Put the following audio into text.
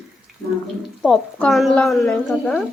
పాప్కార్న్లా ఉన్నాయి కదా.